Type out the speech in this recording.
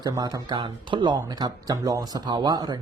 จะมาทำการทดลองนะครับจำลองสภาวะแรง